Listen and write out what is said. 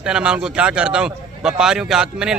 है ना, मैं उनको क्या करता हूँ, व्यापारियों के हाथ में नहीं।